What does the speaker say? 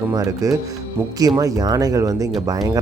இருக்குது. முக்கியமாக யானைகள் வந்து இங்கே பயங்கர.